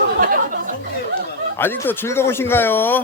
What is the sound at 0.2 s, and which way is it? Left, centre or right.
Chatter, right.